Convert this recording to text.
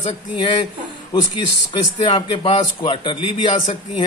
सकती हैं, उसकी किस्तें आपके पास क्वार्टरली भी आ सकती हैं।